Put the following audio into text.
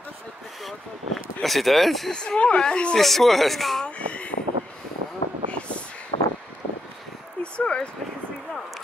What's he doing? He swore us. He swore us. He saw us because we laughed.